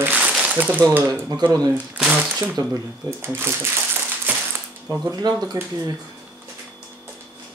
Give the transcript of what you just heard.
Это было макароны 13 чем-то были, поэтому все так поокруглял до копеек.